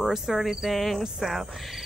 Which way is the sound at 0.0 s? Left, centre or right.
Centre.